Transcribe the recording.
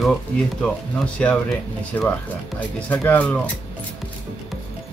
Y esto no se abre ni se baja, hay que sacarlo.